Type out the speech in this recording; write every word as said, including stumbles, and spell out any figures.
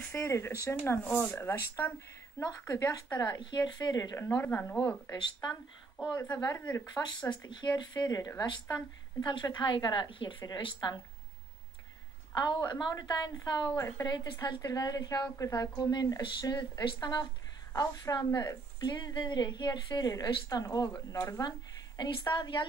Fyrir sunnan og vestan, nokkuð bjartara hér fyrir norðan og austan og það verður hvassast hér fyrir vestan en talsvert hægara hér fyrir austan. Á mánudaginn þá breytist heldur veðrið hjá okkur, það er komin suðaustanátt, áfram blíðviðri hér fyrir austan og norðan en í stað.